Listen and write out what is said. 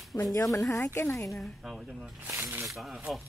Mình vô mình hái cái này nè. Đâu ở trong đây có. Ô.